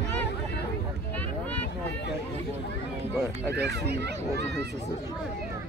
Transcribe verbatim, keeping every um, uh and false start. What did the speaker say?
But I guess he wasn't his decision.